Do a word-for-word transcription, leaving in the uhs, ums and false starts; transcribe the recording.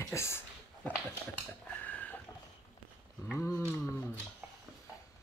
Yes. Mm.